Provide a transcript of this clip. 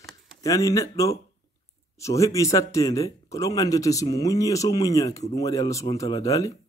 Yani neɗɗo so heɓii satteende, ko ɗon anndetee si mo muññii e so muññaaki. Ko ɗum waɗi Allah subhanahu wa ta'ala daali,